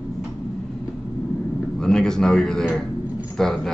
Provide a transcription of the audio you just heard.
Them niggas know you're there, without a doubt.